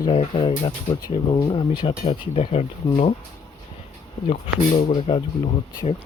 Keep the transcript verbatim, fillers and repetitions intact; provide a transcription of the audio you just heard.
কাজ করছে এবং আমি সাথে আছি দেখার জন্য যে খুব সুন্দর করে কাজগুলো হচ্ছে।